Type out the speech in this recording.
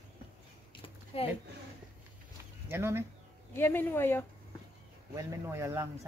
Hey. You know me? Yeah, me know you. Well, me know you long.